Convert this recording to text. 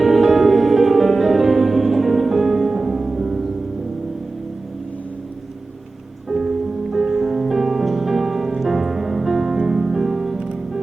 (no speech)